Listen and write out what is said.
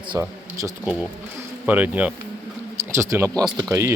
Частково передня частина пластика і